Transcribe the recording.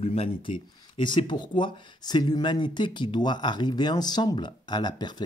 L'humanité. Et c'est pourquoi c'est l'humanité qui doit arriver ensemble à la perfection.